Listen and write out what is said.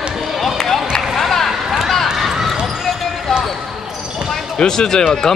吉野ちゃんは。